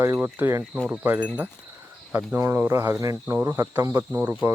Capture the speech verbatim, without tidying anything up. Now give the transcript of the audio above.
ಐವತ್ತು ಎಂಟುನೂರು ರೂಪಾಯಿದಿಂದ ಹದಿನೇಳು ನೂರು, ಹದಿನೆಂಟುನೂರು, ಹತ್ತೊಂಬತ್ತು ನೂರು ರೂಪಾಯಿ.